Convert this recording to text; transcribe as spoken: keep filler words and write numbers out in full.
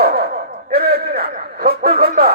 এরে সত্তর ঘন্টা।